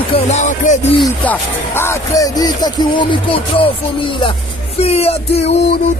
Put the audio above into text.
Canal acredita, acredita que o homem encontrou, família. Fiat Uno.